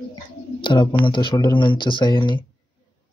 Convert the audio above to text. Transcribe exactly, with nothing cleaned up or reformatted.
तर आपण आता सोल्डरिंग गनच्या साहाय्याने.